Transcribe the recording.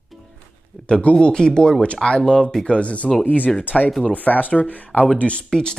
The Google keyboard, which I love because it's a little easier to type, a little faster. I would do speech.